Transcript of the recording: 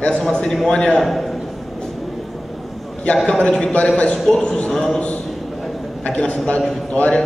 Essa é uma cerimônia que a Câmara de Vitória faz todos os anos, aqui na cidade de Vitória.